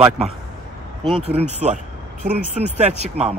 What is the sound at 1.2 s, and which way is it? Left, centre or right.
Speech, right.